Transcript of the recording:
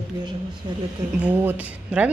Бежево-фиолетовый. Вот. Нравится?